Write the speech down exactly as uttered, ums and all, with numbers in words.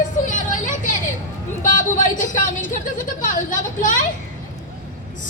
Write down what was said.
শুয়া রইলে কেনে? বাবু বাড়িতে কামিন করতেছে তো পাল যাবে লয়।